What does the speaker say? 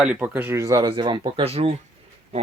Далі покажу, зараз я вам покажу.